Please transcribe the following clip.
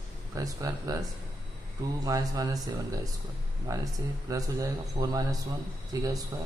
का square plus 2 minus minus 7 का square, minus से प्लस हो जाएगा 4 माइनस 1 3 का स्क्वायर।